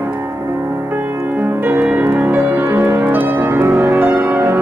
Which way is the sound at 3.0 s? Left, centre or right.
Right.